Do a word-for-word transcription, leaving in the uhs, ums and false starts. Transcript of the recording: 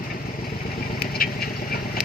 (no speech)